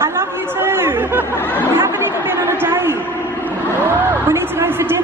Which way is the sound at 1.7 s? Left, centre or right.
Right.